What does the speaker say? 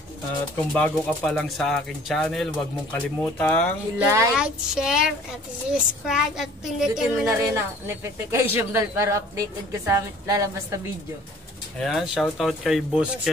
At kung bago ka pa lang sa aking channel, huwag mong kalimutang I-like, share, at subscribe, at pindutin mo na rin ang notification bell para updated ka sa amin lalabas na video. Ayan, shoutout kay Boss.